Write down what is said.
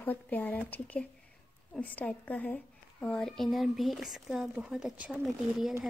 बहुत प्यारा, ठीक है, इस टाइप का है। और इनर भी इसका बहुत अच्छा मटेरियल है।